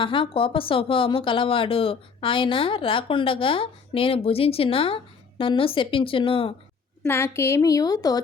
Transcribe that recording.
మహా కోపస్వభావము కలవాడు. ఆయన రాకుండగా నేను భుజించిన నన్ను శపించును. నాకేమియు.